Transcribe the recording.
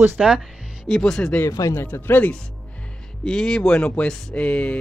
Gusta y pues es de Five Nights at Freddy's. Y bueno, pues.